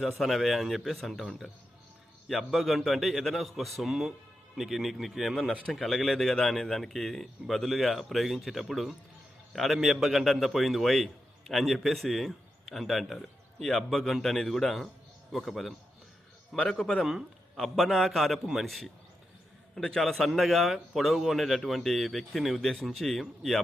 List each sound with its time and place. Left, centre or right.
0.0 s a man's voice: centre
16.6 s a man's voice: centre
17.0 s a man's voice: centre